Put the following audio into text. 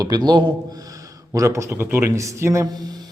Підлогу, вже поштукатурені стіни.